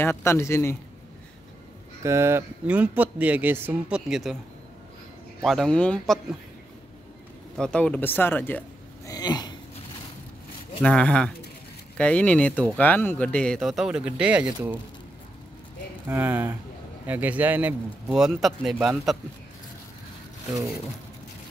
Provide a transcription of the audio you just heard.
Kelihatan di sini. Ke nyumput dia guys, sumput gitu. Pada ngumpet. Tahu-tahu udah besar aja. Nah, kayak ini nih tuh kan gede, tahu-tahu udah gede aja tuh. Nah, ya guys ya, ini bontet nih, bantet. Tuh.